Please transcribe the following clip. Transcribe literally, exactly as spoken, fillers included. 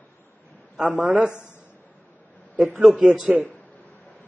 આ માણસ એટલું કે છે.